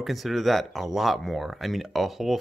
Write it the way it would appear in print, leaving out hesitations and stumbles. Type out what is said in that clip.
Consider that a lot more. I mean, a whole